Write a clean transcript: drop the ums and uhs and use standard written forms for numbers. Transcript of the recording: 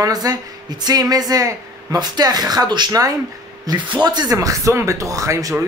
הזה יצא עם איזה מפתח אחד או שניים לפרוץ איזה מחסום בתוך החיים שלו.